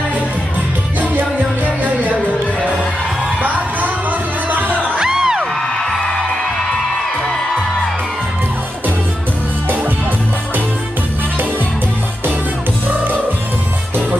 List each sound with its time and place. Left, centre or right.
0.9 s music: right
4.7 s music: left
4.9 s music: centre
5.7 s music: centre
9.6 s music: right